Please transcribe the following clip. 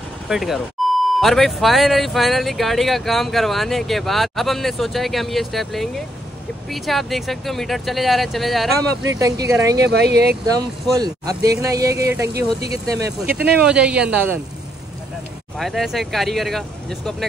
Fit करो। और भाई फाइनली गाड़ी का काम करवाने के बाद अब हमने सोचा है कि हम ये स्टेप लेंगे कि पीछे आप देख सकते हो मीटर चले जा रहा है, चले जा रहा है। हम अपनी टंकी कराएंगे भाई एकदम फुल। अब देखना ये है कि ये टंकी होती कितने में फुल, कितने में हो जाएगी अंदाजन। फायदा ऐसे कारीगर का जिसको अपने।